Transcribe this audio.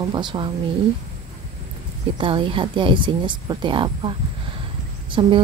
Pak suami. Kita lihat ya isinya seperti apa. Sambil